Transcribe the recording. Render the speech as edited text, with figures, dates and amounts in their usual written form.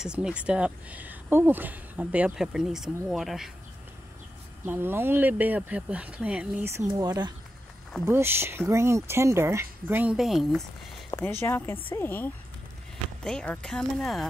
Is mixed up. Oh, my bell pepper needs some water. My lonely bell pepper plant needs some water. Bush green, tender green beans. As y'all can see, they are coming up.